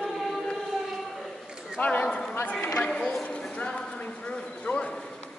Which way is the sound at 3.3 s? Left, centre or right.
Left.